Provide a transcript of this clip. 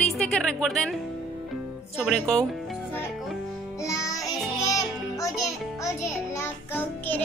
Triste que recuerden sobre Kou. Es que, oye, la Kou quiere.